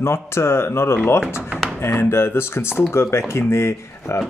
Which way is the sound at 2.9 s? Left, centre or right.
Left.